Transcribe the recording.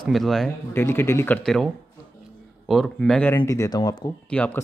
मिल रहा है, डेली के डेली करते रहो और मैं गारंटी देता हूँ आपको कि आपका।